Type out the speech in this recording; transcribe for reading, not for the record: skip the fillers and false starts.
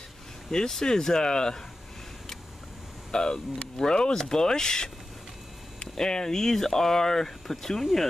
This is a rose bush, and these are petunia.